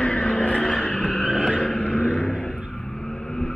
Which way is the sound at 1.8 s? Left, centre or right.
Left.